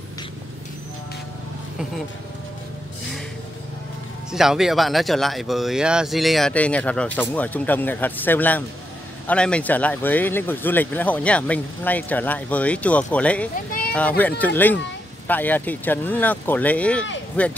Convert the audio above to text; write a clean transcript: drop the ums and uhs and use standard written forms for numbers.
Xin chào quý vị và bạn đã trở lại với GLAT Nghệ thuật và Sống ở Trung tâm Nghệ thuật Seoul Lam. Hôm nay mình trở lại với lĩnh vực du lịch và lễ hội nhé. Mình hôm nay trở lại với chùa Cổ Lễ, huyện Trực Linh, tại thị trấn Cổ Lễ, huyện.